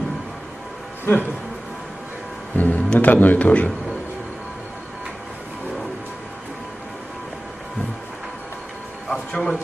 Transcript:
Это одно и то же. А в чем?